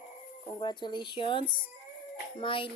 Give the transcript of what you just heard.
Congratulations, my.